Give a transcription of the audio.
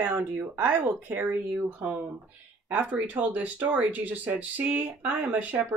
Found you. I will carry you home. After he told this story, Jesus said, "See, I am a shepherd.